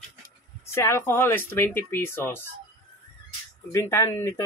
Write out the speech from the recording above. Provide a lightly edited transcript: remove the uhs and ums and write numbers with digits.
Si alcohol is 20 pesos. Bintahan nito.